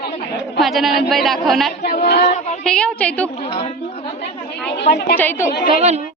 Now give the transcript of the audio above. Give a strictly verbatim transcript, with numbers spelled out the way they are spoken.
माझ्या ननदबाई दाखवणार. हे घ्या हो, चैतू, चैतू.